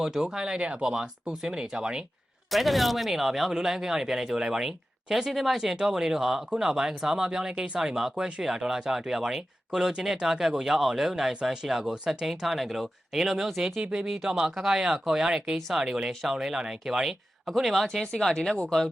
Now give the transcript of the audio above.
ဒိုးခိုင်းလိုက်တဲ့အပေါ်မှာပူဆွေးမနေကြပါနဲ့။ပရိသတ်များအားလုံးပဲမင်္ဂလာပါဗျာ။ဘလူးလိုင်းကင်းကနေပြန်လည်ကြိုလိုက်ပါတယ်။ချယ်ဆီသင်းပိုင်ရှင်တော့ဘိုလီတို့ဟာအခုနောက်ပိုင်းကစားသမားပြောင်းလဲကိစ္စတွေမှာအကွက်ရွှေ့တာဒေါ်လာချတွေ့ရပါတယ်။ကိုလိုချင်တဲ့တာဂတ်ကိုရောက်အောင်လဲနိုင်စွမ်းရှိတာကိုဆက်ထိန်းထားနိုင်သလိုအရင်လိုမျိုးဈေးကြီးပေးပြီးတော့မှခခရခေါ်ရတဲ့ကိစ္စတွေကိုလည်းရှောင်လွှဲလာနိုင်ခဲ့ပါတယ်။အခုနေမှာချယ်ဆီကဒီလက်ကိုခေါ်